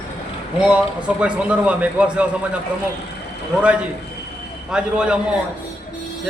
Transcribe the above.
હું અશોકભાઈ સોંદરવા, મેઘવાળ સેવા સમાજના પ્રમુખ, ધોરાજી. આજ રોજ અમો જે